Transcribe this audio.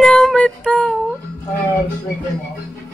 No, my bow. The string came off.